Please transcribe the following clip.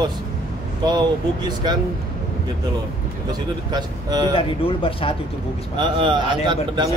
Kau Bugis kan, gitu loh. Habis itu dikasih, Itu dari dulu bersatu itu Bugis. Angkat pedang.